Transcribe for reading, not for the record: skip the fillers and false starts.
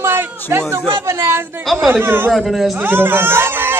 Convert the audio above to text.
That's the rapping ass nigga. I'm about to get a rapping ass nigga tonight.